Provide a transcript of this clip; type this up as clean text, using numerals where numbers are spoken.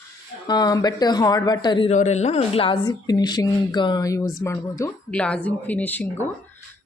But hard water ಇರೋರೆಲ್ಲ ಗ್ಲಾಸಿ finishing use ಮಾಡ್ಬೋದು. ಗ್ಲಾಸಿಂಗ್ ಫಿನಿಶಿಂಗು.